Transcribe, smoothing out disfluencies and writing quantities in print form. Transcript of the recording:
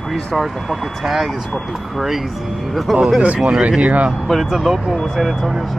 Green Stars, the fucking tag is fucking crazy, you know? Oh, this one right here, huh? But it's a local San Antonio.